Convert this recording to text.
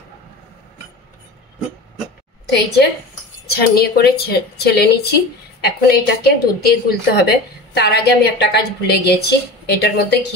তো এই যে ছানিয়ে করে ছেলে নিচ্ছি। এখন এটাকে দুধ দিয়ে গুলতে হবে। তার আগে আমি একটা কাজ ভুলে গিয়েছি, এটার মধ্যে ঘি।